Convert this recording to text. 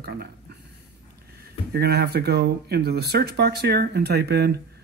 On that. You're gonna have to go into the search box here and type in